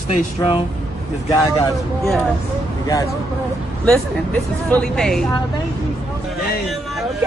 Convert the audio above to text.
Stay strong, because God got you. Yes. He got you. Listen, this is fully paid. Thank you so much.